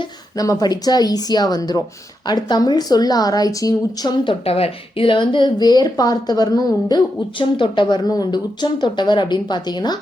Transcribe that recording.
நம்ம படித்தா ஈஸியாக வந்துடும். அடுத்து தமிழ் சொல்ல ஆராய்ச்சியின் உச்சம் தொட்டவர். இதில் வந்து வேர் பார்த்தவர்னும் உண்டு, உச்சம் தொட்டவர்னும் உண்டு. உச்சம் தொட்டவர் அப்படின்னு பார்த்தீங்கன்னா